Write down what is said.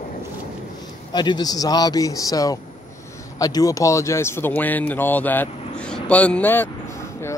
I do this as a hobby, so I do apologize for the wind and all that. But other than that,